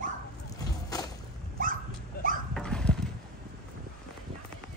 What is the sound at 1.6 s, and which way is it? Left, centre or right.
Dog, right.